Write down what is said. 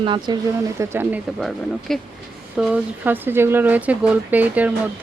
নাচের জন্য নিতে চান নিতে পারবেন। ওকে, তো ফার্স্টে যেগুলো রয়েছে গোল্ড প্লেটের মধ্যে।